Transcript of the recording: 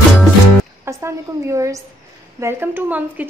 अस्सलाम वालेकुम viewers, welcome to Mom's Kitchen.